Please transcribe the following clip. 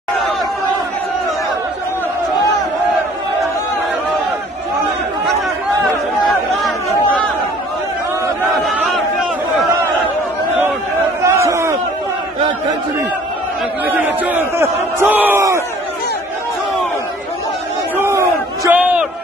चोर! चोर!